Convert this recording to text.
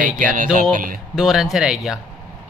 गया, दो रन से रह गया।